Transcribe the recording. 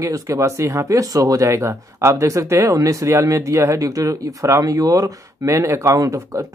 उसके बाद से यहाँ पे शो हो जाएगा। आप देख सकते हैं 19 रियाल में दिया है deducted from your main account।